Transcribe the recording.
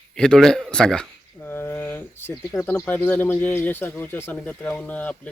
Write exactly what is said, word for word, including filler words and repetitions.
हे थोडे सांगा. अ, शेती करताना फायदे झाले म्हणजे यश अग्रोच्या सानिध्यात राहून आपले.